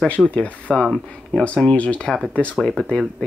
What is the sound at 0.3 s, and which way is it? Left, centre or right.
Speech, left.